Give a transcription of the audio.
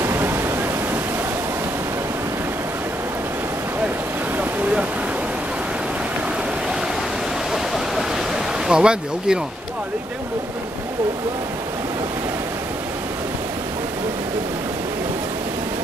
哇，Wendy 好堅喎！哇！你頂帽咁古老嘅。